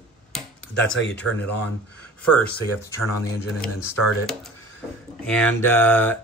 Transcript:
That's how you turn it on first. So you have to turn on the engine and then start it. And